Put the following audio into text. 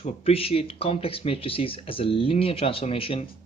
To appreciate complex matrices as a linear transformation,